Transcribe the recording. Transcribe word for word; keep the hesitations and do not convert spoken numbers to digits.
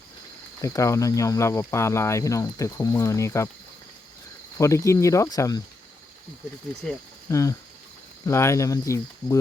แต่เก่านะยอมรับว่าปลาหลายพี่น้องแต่คุมือนี่ครับ พอได้กินอยู่ดอกซ้ำ เป็นกินแซ่บ เออ หลายแล้วมันสิเบื่อ